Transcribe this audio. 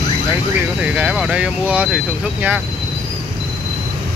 Đây quý vị có thể ghé vào đây mua thì thưởng thức nha.